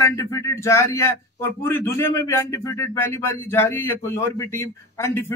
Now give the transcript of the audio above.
Undefeated जा रही है और पूरी दुनिया में भी अनडिफिटेड पहली बार ये जा रही है या कोई और भी टीम अनडिफिटेड।